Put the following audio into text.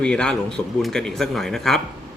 วีระหลวงสมบูรณ์กันอีกสักหน่อยนะครับ